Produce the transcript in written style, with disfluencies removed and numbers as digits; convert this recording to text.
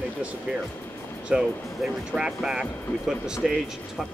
They disappear. So they retract back. We put the stage tucked.